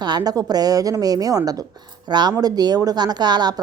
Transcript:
కాండకు ప్రయోజనమేమీ ఉండదు. రాముడు దేవుడు కనుక అలా.